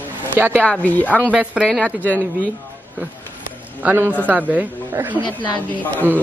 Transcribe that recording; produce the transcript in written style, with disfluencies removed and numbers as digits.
Kay Ate Abby, ang best friend ni Ate Genevieve. Anong masasabi? Ingat lagi.